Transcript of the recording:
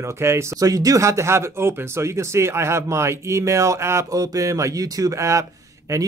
Okay, so you do have to have it open. So you can see I have my email app open, my YouTube app, and you